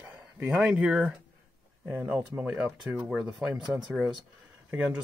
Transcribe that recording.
behind here and ultimately up to where the flame sensor is. Again, just